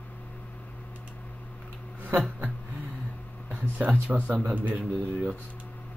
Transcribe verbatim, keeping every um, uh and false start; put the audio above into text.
Sen açmazsan ben veririm dedi Riot.